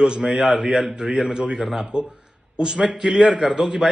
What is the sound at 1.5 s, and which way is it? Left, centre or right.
Speech, centre.